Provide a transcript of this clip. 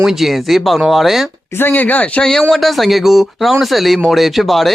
ဝန်းကျင်ဈေးပေါက်တော့ပါတယ်။ဒီဆိုင်ကယ်ကရှန်ယန်ဝတ်တက်ဆိုင်ကယ်ကို2024 model ဖြစ်ပါတယ်။